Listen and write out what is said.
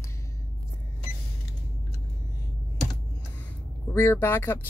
Rear backup